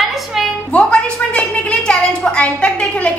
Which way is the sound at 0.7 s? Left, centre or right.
Centre.